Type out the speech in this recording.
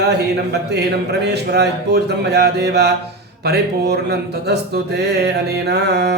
హీనం భక్తిహీనం పరమేశ్వర యత్పూజితం మయా దేవ పరిపూర్ణం తదస్తు తే అనేన.